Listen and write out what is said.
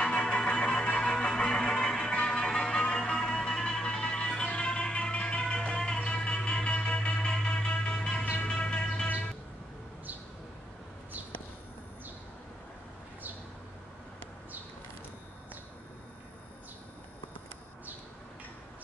(no speech)